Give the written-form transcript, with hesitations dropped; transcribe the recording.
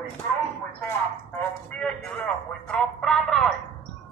គ្រាប់1000ពងទាជឿមួយគ្រាប់500។